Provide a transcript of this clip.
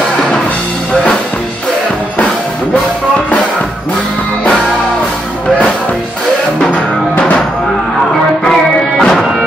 One more time. We are.